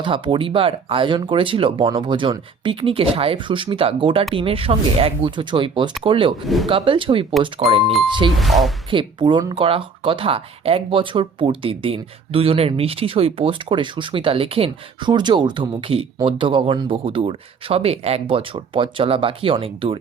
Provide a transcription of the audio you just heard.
তথা পরিবার আয়োজন করেছিল বনভোজন। পিকনিকে সাহেব সুস্মিতা গোটা টিমের সঙ্গে একগুচ্ছ ছবি পোস্ট করলেও কাপল ছবি পোস্ট করেননি। সেই আক্ষেপ পূরণ করা কথা এক বছর পূর্তির দিন। দুজনের মিষ্টি ছবি পোস্ট করে সুস্মিতা লেখেন, সূর্য ঊর্ধ্বমুখী, মধ্যগগন বহুদূর, সবে এক বছর পথ চলা বাকি অনেক দূর।